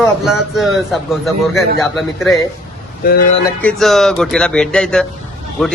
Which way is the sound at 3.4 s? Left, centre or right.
Centre.